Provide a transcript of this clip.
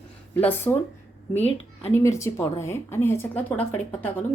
लसूण, मीठ आणि मिरची पावडर आहे आणि ह्याच्यातला थोडा कढीपत्ता घालून.